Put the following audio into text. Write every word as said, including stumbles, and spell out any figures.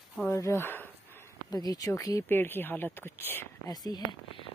और बगीचों की पेड़ की हालत कुछ ऐसी है।